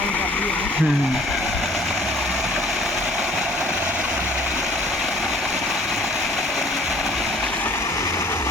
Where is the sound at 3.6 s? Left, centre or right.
Right.